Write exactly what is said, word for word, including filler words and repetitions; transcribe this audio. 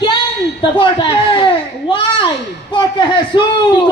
Again the ¿Por qué? Basket. Why? Porque Jesús.